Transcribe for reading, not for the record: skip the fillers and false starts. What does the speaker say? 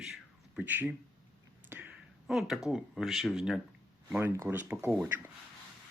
В печі. От таку вирішив зняти маленьку розпаковочку.